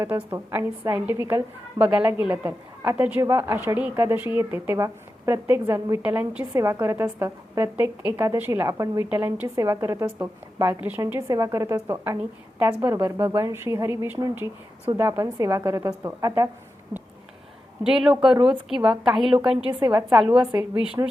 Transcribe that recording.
असतो. आणि सायंटिफिकल बघायला गेलं तर आता जेव्हा आषाढी एकादशी येते तेव्हा प्रत्येकजण विठ्ठलांची सेवा करत असतं. प्रत्येक एकादशीला आपण विठ्ठलांची सेवा करत असतो, बाळकृष्णांची सेवा करत असतो आणि त्याचबरोबर भगवान श्रीहरी विष्णूंची सुद्धा आपण सेवा करत असतो. आता जे लोक रोज किंवा काही लोकांची सेवा चालू असेल, विष्णू.